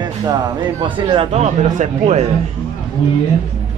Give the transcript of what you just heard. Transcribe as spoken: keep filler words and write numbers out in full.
Está medio imposible la toma, pero se puede. Muy bien.